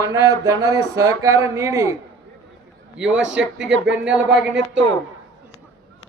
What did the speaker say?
ಮನ ದನದಿ ಸಹಕಾರ ನೀಡಿ ಯುವ ಶಕ್ತಿಗೆ ಬೆನ್ನೆಲುಬಾಗಿ ನಿಂತು.